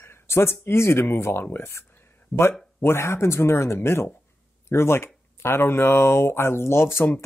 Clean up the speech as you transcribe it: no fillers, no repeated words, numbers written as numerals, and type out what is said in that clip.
So that's easy to move on with. But what happens when they're in the middle? You're like, I don't know, I love something.